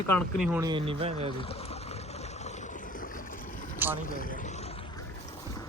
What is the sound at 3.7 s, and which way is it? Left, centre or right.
Vehicle, centre.